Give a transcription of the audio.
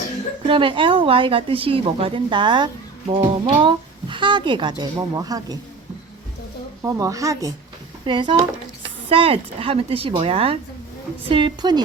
그러면 ly가 뜻이 뭐가 된다? 뭐뭐 하게가 돼. 뭐뭐 하게. 뭐뭐 하게. 그래서 sad 하면 뜻이 뭐야? 슬픈이.